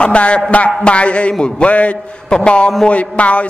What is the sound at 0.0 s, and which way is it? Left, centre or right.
A man's voice, left.